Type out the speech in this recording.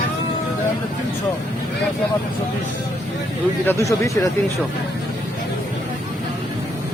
300, এটা 220, এটা 300।